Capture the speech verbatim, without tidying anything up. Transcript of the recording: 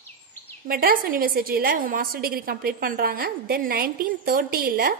மெட்ராஸ் யூனிவர்சிட்டியில் இவங்க master degree complete பண்ணுறாங்க. தென் நைன்டீன் தேர்ட்டியில்.